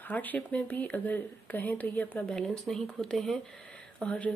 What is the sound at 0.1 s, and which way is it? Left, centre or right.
Speech, left.